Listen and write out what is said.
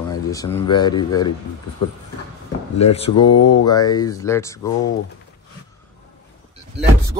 Very very beautiful. Let's go guys, let's go, let's go.